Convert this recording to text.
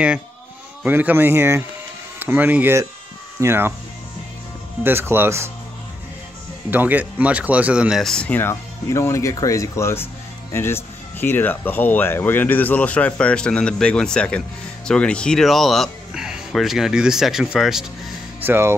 Here, we're gonna come in here. I'm gonna get, you know, this close. Don't get much closer than this, you know. You don't want to get crazy close. And just heat it up the whole way. We're gonna do this little stripe first and then the big one second. So we're gonna heat it all up. We're just gonna do this section first. So.